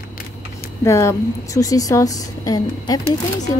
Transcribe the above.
The sushi sauce and everything.